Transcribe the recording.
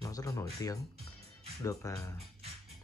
Nó rất là nổi tiếng, được.